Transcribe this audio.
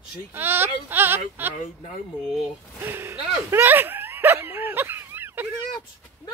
Cheeky, no, no, no, no more. No. No more. Get out.